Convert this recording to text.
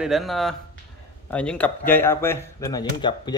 Đi đến những cặp dây AV, đây là những cặp dây.